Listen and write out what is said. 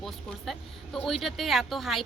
Post করছে। তো ওইটাতে এত হাই।